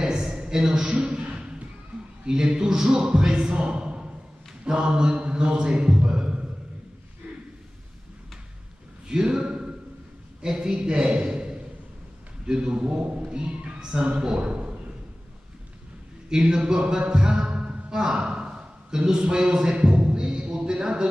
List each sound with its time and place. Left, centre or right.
0.0 s a sound: centre
0.8 s a man's voice: right
1.3 s thump: right
2.2 s a man's voice: right
7.2 s a sound: centre
9.0 s a man's voice: centre
16.3 s a man's voice: centre
17.1 s a sound: centre
19.0 s music: right